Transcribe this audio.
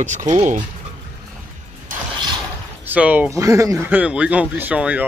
Looks cool. So we're gonna be showing y'all.